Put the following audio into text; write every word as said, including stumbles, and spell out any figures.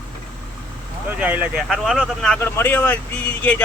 તો જાય છે. સારું, હાલો, તમને આગળ મળી હવે ત્રીજી જગ્યાએ.